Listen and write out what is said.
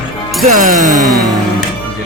짠! 이제.